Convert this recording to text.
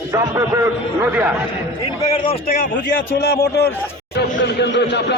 রামপুকুর, Nadia. 3 packet 10 টাকা, ভুজিয়া, ছোলা, মটর। কেন্দ্র চাপড়া।